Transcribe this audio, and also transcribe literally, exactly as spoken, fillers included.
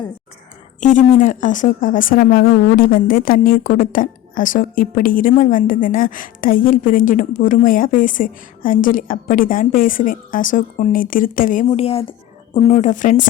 இருமினாள். அசோக் அவசரமாக ஓடி வந்து தண்ணீர் கொடுத்தான். அசோக், இப்படி இருமல் வந்ததுன்னா தையல் பிரிஞ்சிடும், பொறுமையா பேசு. அஞ்சலி, அப்படிதான் பேசுவேன். அசோக், உன்னை திருத்தவே முடியாது. உன்னோட ஃப்ரெண்ட்ஸ்.